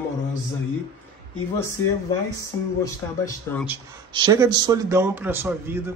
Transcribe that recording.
Amorosos aí. E você vai sim gostar bastante. Chega de solidão para sua vida.